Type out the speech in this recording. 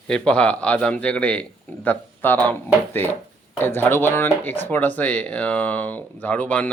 हे पहा, आज आमच्याकडे दत्ताराम भुत्ते हे झाडू बनवण्यात एक्सपर्ट असं आहे. झाडू बांधणं.